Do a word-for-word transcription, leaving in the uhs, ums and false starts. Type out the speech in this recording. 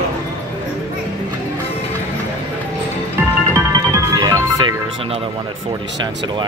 Yeah, figures. Another one at forty cents. It'll